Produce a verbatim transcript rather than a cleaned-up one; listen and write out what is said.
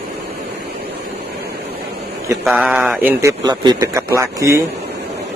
Kita intip lebih dekat lagi.